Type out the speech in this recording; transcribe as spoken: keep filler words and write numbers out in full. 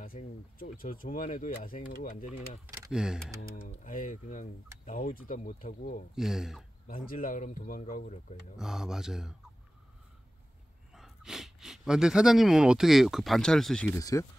야생 저, 저 조만해도 야생으로 완전히 그냥 예. 어, 아예 그냥 나오지도 못하고 예. 만질라 그러면 도망가고 그럴 거예요. 아, 맞아요. 아, 근데 사장님은 오늘 어떻게 그 반차를 쓰시게 됐어요?